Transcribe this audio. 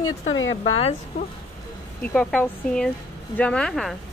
Bonito também, é básico e com a calcinha de amarrar.